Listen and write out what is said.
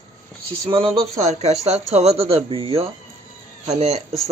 Şişman olursa arkadaşlar tavada da büyüyor. Hani.